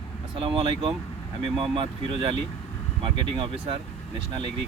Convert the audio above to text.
আসসালামু আলাইকুম, আমি Mohammad Firoz Ali, marketing officer, national agri.